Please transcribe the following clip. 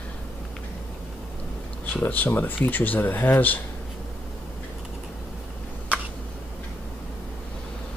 So that's some of the features that it has.